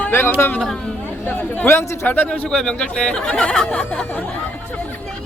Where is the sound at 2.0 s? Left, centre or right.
Left.